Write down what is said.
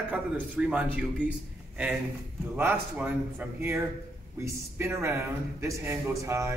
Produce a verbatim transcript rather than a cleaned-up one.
Kata, there's three Manji Ukis, and the last one from here, we spin around, this hand goes high.